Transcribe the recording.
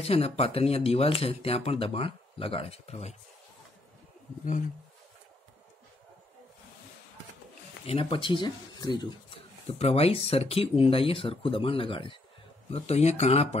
છે અને પાત્રની આ દિવાલ છે ત્યાં પણ દબાણ લગાડે છે પ્રવાહી. એના પછી છે ત્રીજું, તો પ્રવાહી સરખી ઊંડાઈએ સરખું દબાણ લગાડે છે. તો અહીંયા કાણા પડે.